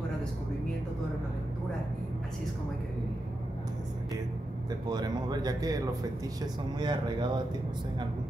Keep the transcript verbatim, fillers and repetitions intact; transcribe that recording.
Era descubrimiento, todo era una aventura y así es como hay que vivir. Te podremos ver, ya que los fetiches son muy arraigados a ti, no sé, en algún